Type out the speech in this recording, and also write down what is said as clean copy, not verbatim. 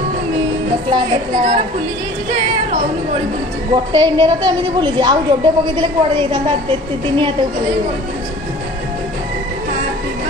ଦେଖିଲା ଦେଖିଲା। ଫୁଲି ଯାଇଛି ଯେ ରହୁନି, ଗଳି ପଡୁଛି। ଗୋଟେ ଇଣ୍ଡିଆର ତ ଏମିତି ଫୁଲିଛି, ଆଉ ଯୋଡ଼େ ପକେଇଥିଲେ କୁଆଡ଼େ ଯାଇଥାନ୍ତା? 3 ହାତ ଉପରକୁ। Happy.